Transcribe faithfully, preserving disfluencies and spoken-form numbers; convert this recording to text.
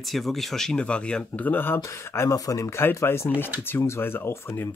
Jetzt hier wirklich verschiedene Varianten drin haben. Einmal von dem kaltweißen Licht beziehungsweise auch von dem